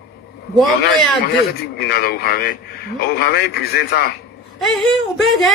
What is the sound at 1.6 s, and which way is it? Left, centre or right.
A man's voice, left.